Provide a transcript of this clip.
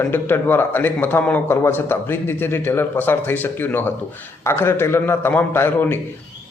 Conductor દ્વારા અનેક મથામણો કરવા છતાં બ્રિજ નીચેથી ટ્રેલર પસાર થઈ શક્યું ન હતું. આખરે ટ્રેલરના તમામ ટાયરોની